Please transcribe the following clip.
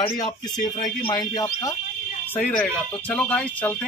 गाड़ी आपकी सेफ रहेगी, माइंड भी आपका सही रहेगा। तो चलो गाइस चलते हैं।